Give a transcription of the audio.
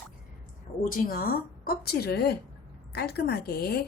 오징어 껍질을 깔끔하게